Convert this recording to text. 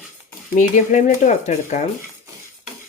Medium ഫ്ലെയിമിലിട്ട് വറുത്തെടുക്കാം.